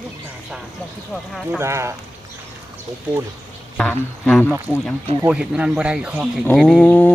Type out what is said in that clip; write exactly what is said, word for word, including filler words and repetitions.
อยู่หน้า หลวงปู่นี่ ถามถามมาปูหยังปูโพเห็นงานบ่ได้คอแข็ง โอ้ เกเร